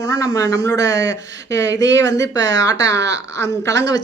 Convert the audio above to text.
போனால் நம்மளோட இதையே வந்து இப்போ கலங்க.